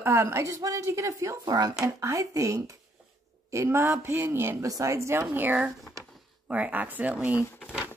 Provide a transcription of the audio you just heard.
I just wanted to get a feel for them. And I think, in my opinion, besides down here where I accidentally